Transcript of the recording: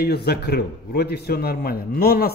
Ее закрыл. Вроде все нормально. Но на